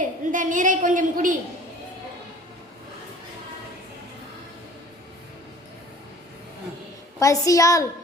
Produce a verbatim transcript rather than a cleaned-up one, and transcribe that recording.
இந்த நீரை கொஞ்சம் குடி. பசியால்.